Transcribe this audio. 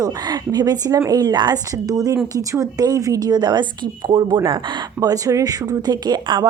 ভেবেছিলাম এই লাস্ট দুদিন কিছুতেই ভিডিও দেওয়া স্কিপ করব না, বছরের শুরু থেকে আবার।